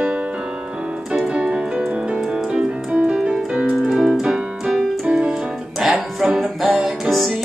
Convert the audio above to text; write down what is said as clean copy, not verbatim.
The man from the magazine.